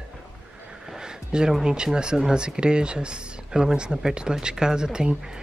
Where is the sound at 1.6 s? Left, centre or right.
Right.